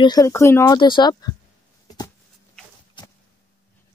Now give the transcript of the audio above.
Just gonna clean all this up.